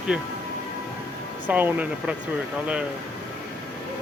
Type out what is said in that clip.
Сауни не працюють, але.